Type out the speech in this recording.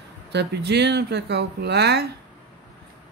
Está pedindo para calcular.